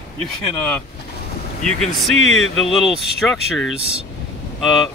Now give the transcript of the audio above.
You can see the little structures.